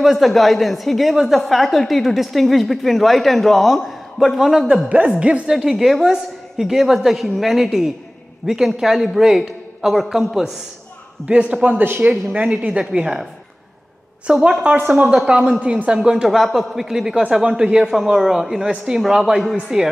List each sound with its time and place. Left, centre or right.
0.0 s a woman's voice: centre
4.8 s a woman's voice: right
5.5 s a man's voice: centre
11.2 s a woman's voice: right
14.5 s a woman's voice: right
15.6 s a woman's voice: right
15.9 s a man's voice: centre